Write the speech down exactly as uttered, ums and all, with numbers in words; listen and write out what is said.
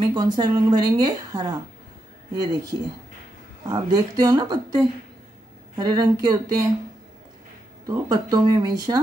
में कौन सा रंग भरेंगे? हरा। ये देखिए, आप देखते हो ना, पत्ते हरे रंग के होते हैं, तो पत्तों में हमेशा।